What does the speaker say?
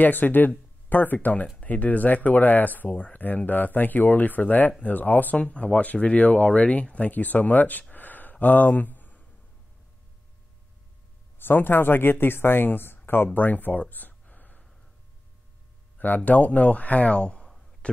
He actually did perfect on it. He did exactly what I asked for. And thank you, Orlie, for that. It was awesome. I watched the video already. Thank you so much. Sometimes I get these things called brain farts. And I don't know how to